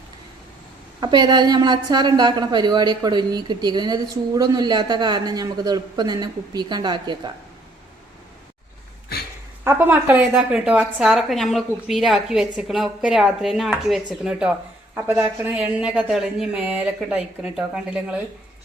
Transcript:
അപ്പോൾ ഏതായാലും നമ്മൾ അച്ചാറുണ്ടാക്കണ പരിപാടിയൊക്കെ ഒരുങ്ങി കിട്ടിയിരിക്കണം. ഇതിനകത്ത് ചൂടൊന്നും ഇല്ലാത്ത കാരണം നമുക്കിത് എളുപ്പം തന്നെ കുപ്പിക്കണ്ടാക്കിയേക്കാം. അപ്പോൾ മക്കളെ ഇതാക്കണം കേട്ടോ, അച്ചാറൊക്കെ നമ്മൾ കുപ്പിയിലാക്കി വെച്ചേക്കണം. ഒക്കെ രാത്രി തന്നെ ആക്കി വെച്ചേക്കണം കേട്ടോ. അപ്പോൾ ഇതാക്കണ എണ്ണയൊക്കെ തെളിഞ്ഞ് മേലൊക്കെ ഉണ്ടായിക്കണം കേട്ടോ. കണ്ടില്ലേ നിങ്ങൾ?